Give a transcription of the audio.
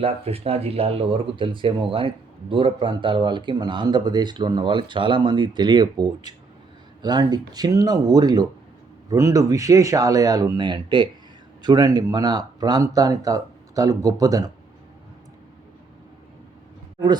కృష్ణా జిల్లాల్లో వరకు తెలిసేమో కానీ దూర ప్రాంతాల వాళ్ళకి, మన ఆంధ్రప్రదేశ్లో ఉన్న వాళ్ళకి చాలామంది తెలియకపోవచ్చు. అలాంటి చిన్న ఊరిలో రెండు విశేష ఆలయాలు ఉన్నాయంటే చూడండి మన ప్రాంతాన్ని తాలూకు గొప్పదనం. కూడా.